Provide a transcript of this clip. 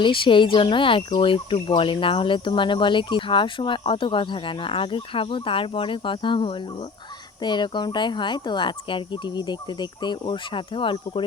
সেই জন্যই আর কি ও একটু বলে, না হলে তো মানে বলে কি খাওয়ার সময় অত কথা কেন, আগে খাবো তারপরে কথা বলবো, তো এরকমটাই হয়। তো আজকে আর কি টিভি দেখতে দেখতে ওর সাথেও অল্প করে।